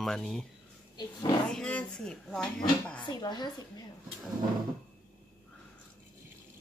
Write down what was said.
มาณนี้ 150 105 บาท 450ไม่เหรอ